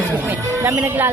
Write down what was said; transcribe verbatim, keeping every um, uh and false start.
Excuse me. Dami naglalakad.